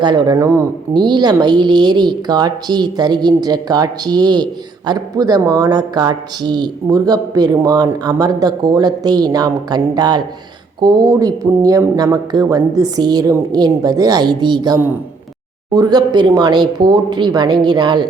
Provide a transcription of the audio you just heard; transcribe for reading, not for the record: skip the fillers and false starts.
களுடனும் நீலமயிலேறி காட்சி தருகின்ற காட்சியே அற்புதமான காட்சி. முருகப்பெருமான் அமர்ந்த கோலத்தை நாம் கண்டால் கோடி புண்ணியம் நமக்கு வந்து சேரும் என்பது ஐதீகம். முருகப்பெருமானை போற்றி வணங்கினால்.